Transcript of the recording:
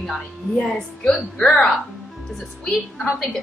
On it. Yes, good girl. Does it squeak? I don't think it.